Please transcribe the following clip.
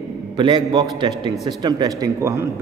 Black box testing, system testing को हम।